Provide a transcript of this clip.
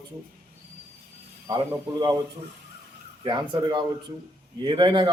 కాళ్ళ నొప్పులు కావచ్చు, క్యాన్సర్ కావచ్చు, ఏదైనా.